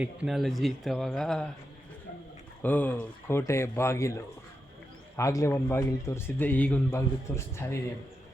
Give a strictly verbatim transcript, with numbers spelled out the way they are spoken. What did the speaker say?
Technology ಇತ್ತು ಅವಾಗ. ಓ, ಕೋಟೆ ಬಾಗಿಲು. ಆಗಲೇ ಒಂದು ಬಾಗಿಲು ತೋರಿಸಿದ್ದೆ, ಈಗ ಒಂದು ಬಾಗಿಲು ತೋರಿಸ್ತಾ ಇದ್ದೀನಿ.